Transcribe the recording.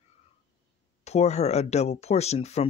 Pour her a double portion from